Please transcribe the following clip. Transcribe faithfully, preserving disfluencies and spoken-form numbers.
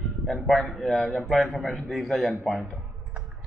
Endpoint, uh, employee information, this is the endpoint.